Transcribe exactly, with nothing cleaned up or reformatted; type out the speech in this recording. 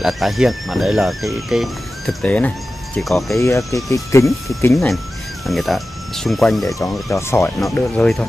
Là tái hiện mà đây là cái cái thực tế này, chỉ có cái cái cái kính cái kính này là người ta xung quanh để cho cho sỏi nó đỡ rơi thôi.